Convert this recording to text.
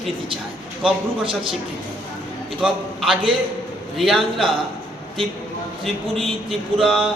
স্বীকৃতি চায়, কব্রু ভাষার স্বীকৃতি। আগে রিয়াংরা ত্রিপুরী, ত্রিপুরা,